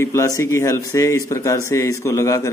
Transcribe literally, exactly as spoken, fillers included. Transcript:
प्लासी की हेल्प से इस प्रकार से इसको लगा कर।